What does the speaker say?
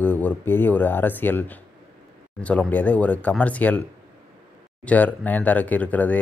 ஒரு பெரிய ஒரு அரசியல் சொல்ல முடியாது, ஒரு கமர்ஷியல் ஃபியூச்சர் நயன்தாராக்கு இருக்கிறது.